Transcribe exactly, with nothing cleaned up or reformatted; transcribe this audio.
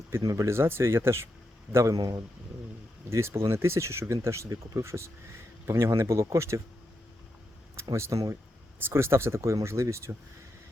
Під мобілізацію. Я теж дав йому дві з половиною тисячі, щоб він теж собі купив щось, бо в нього не було коштів. Ось тому скористався такою можливістю.